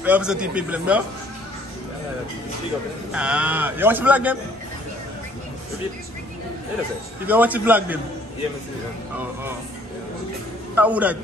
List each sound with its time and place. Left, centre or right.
0.0 s a man's voice: centre
3.1 s a man's voice: centre
7.2 s a man's voice: centre
10.8 s a man's voice: centre